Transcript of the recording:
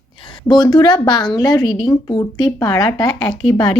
বন্ধুরা, বাংলা রিডিং পড়তে পারাটা একেবারে।